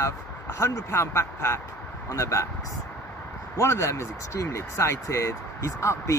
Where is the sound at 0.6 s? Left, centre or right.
Left.